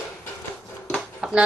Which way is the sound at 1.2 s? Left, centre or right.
Centre.